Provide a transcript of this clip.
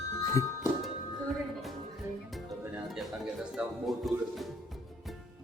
તો અત્યારે કારણ કે રસ્તામાં બહુ ધૂળ હતી.